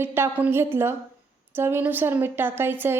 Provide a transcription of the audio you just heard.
मीठ टाकून घेतलं. चवीनुसार मीठ टाकायचं आहे.